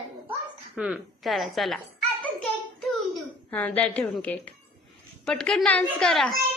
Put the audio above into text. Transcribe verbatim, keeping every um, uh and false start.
हम्म करा, चला. आता केक ठेवून देऊ. हा, द्या ठेवून केक. पटकन डान्स करा.